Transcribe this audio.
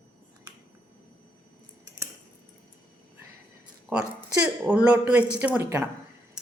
കുറച്ച് ഉള്ളോട്ട് വെച്ചിട്ട് മുറിക്കണം.